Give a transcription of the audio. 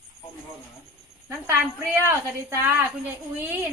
น้ำตาลเปรี้ยวสวัสดีจ้าคุณยายอุ้ย